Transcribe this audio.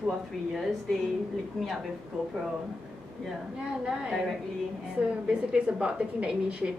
2 or 3 years, they linked me up with GoPro. Yeah. Yeah, nice. Directly. And so basically it's about taking the initiative.